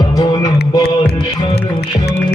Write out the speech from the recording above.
বর্ষণ।